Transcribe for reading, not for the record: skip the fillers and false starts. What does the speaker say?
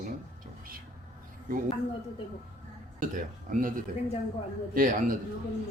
이거는 조금씩. 요거 안 넣어도 되고. 돼요. 안 넣어도 돼요. 냉장고 안 넣어도 예, 안 넣어도 돼요. 요거는.